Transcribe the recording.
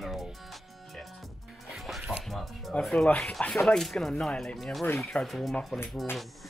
Shit. Fuck 'em up, I feel like he's going to annihilate me. I've already tried to warm up on his wall.